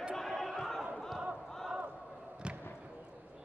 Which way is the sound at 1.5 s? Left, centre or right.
Centre.